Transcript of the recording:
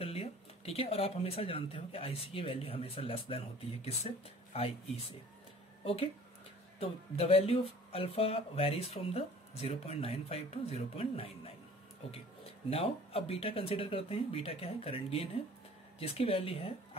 कर लिया, ठीक है। और आप हमेशा जानते हो कि IC की वैल्यू हमेशा लेस देन होती है किससे, IE से। ओके, तो the value of alpha varies from the 0.95 to 0.99। Okay, now अब बीटा कंसिडर करते हैं। बीटा क्या है, करंट गेन है, जिसकी वैल्यू है।